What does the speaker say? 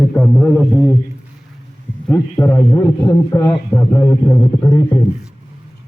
Молоді Віктора Юрченка вважається відкритим.